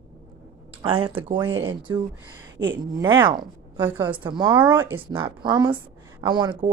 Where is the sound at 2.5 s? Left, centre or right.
Right.